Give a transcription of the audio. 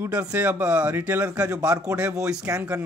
Computer से अब retailer का जो बार कोड है वो स्कैन करना।